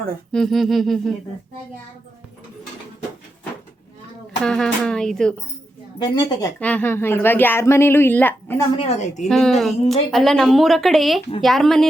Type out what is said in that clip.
ಹ್ಮ್ ಹ್ಮ್ ಹ್ಮ್ ಹ್ಮ್ ಹ್ಮ್ ಹಾ ಹಾ ಹಾ ಇದು ಬೆಣ್ಣೆ ತೆಗ್ಯಾಕ. ಹಾ ಹಾ ಹಾ ಇವಾಗ ಯಾರ ಮನೇಲೂ ಇಲ್ಲ. ನಮ್ಮ ಮನೆಯೊಳಗ ಐತಿ ಇಲ್ಲಿಂದ ಹಿಂಗ. ಅಲ್ಲ, ನಮ್ಮೂರ ಕಡೆ ಯಾರ ಮನೆ.